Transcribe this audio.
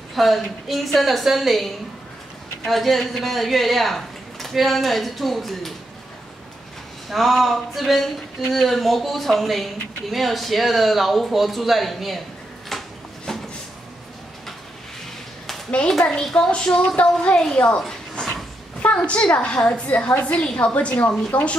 很阴森的森林，还有接着是这边的月亮，月亮那边有一只兔子，然后这边就是蘑菇丛林，里面有邪恶的老巫婆住在里面。每一本迷宫书都会有放置的盒子，盒子里头不仅有迷宫书。